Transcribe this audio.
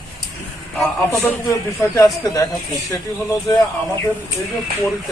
আপনাদের যে বিষয়টি আজকে দেখাচ্ছি সেটি হলো যে আমাদের এই যে।